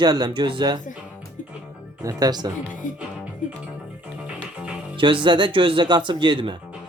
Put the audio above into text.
Gəlirəm, gözlə. Nətərsən? Gözlə də, gözlə, qaçıb getmə.